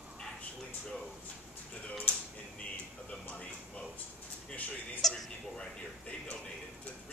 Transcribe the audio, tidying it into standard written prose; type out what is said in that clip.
Actually goes to those in need of the money most. I'm going to show you these three people right here. They donated to three.